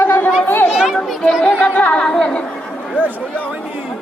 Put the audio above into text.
দিদিমণি একটু টেন্টের কাছে আসবেন।